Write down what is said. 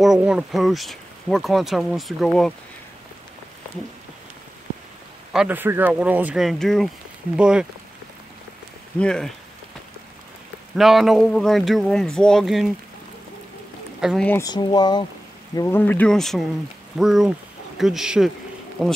What I want to post, what content wants to go up. I had to figure out what I was going to do, but yeah. Now I know what we're going to do. We're going to be vlogging every once in a while. Yeah, we're going to be doing some real good shit on the